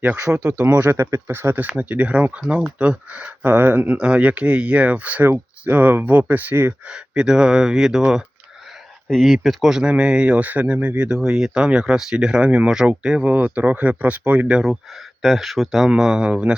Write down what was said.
Якщо то можете підписатись на телеграм-канал, який є в описі під відео і під кожними останніми відео, і там якраз в телеграмі можливо трохи проспойлеру те, що там.